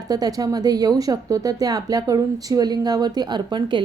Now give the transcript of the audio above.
त्याच्यामध्ये येऊ शकतो, तर ते आपल्याकडून शिवलिंगावरती अर्पण केले.